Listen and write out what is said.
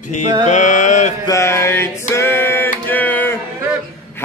Happy birthday to you.